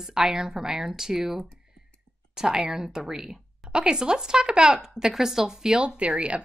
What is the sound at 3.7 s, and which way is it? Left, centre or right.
Speech, centre.